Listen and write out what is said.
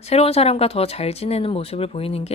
새로운 사람과 더 잘 지내는 모습을 보이는 게